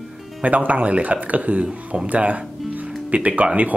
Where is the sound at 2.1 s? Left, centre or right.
Right.